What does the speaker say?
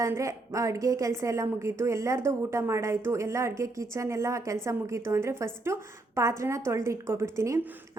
ಅಂದರೆ ಅಡುಗೆ ಕೆಲಸ ಎಲ್ಲ ಮುಗೀತು, ಎಲ್ಲರದ್ದು ಊಟ ಮಾಡಾಯಿತು, ಎಲ್ಲ ಅಡುಗೆ ಕಿಚನ್ ಎಲ್ಲ ಕೆಲಸ ಮುಗೀತು ಅಂದರೆ ಫಸ್ಟು ಪಾತ್ರೆನ ತೊಳೆದು ಇಟ್ಕೊಬಿಡ್ತೀನಿ.